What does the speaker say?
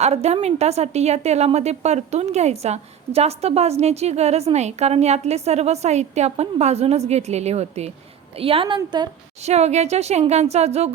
अर्ध्या मिनिटासाठी या तेलामध्ये परतून घ्यायचा. जास्त भाजण्याची गरज नाही, कारण यातले सर्व साहित्य आपण भाजूनच घेतलेले होते. यानंतर शेवग्याच्या शेंगांचा जो